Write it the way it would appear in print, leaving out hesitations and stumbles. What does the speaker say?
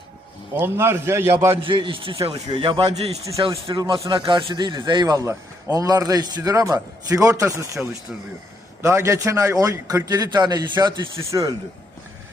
Onlarca yabancı işçi çalışıyor. Yabancı işçi çalıştırılmasına karşı değiliz, eyvallah. Onlar da işçidir ama sigortasız çalıştırılıyor. Daha geçen ay 47 tane inşaat işçisi öldü.